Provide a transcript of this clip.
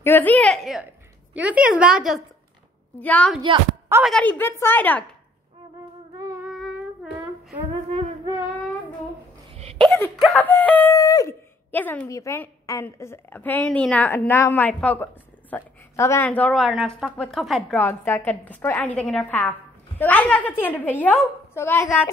You can see it. You can see his mouth just jump, jump. Oh my god, he bit Psyduck. It's coming! Yes, and apparently now my Pokemon Sylveon and Zoro are now stuck with Cuphead drugs that could destroy anything in their path. So guys, that's the end of the video. So guys, that's.